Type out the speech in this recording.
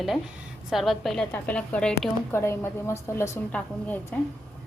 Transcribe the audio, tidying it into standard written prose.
आहे. सर्वात पहिले आता आपल्याला कढई ठेवून कढईमध्ये मस्त लसूण टाकून घ्यायचं आहे.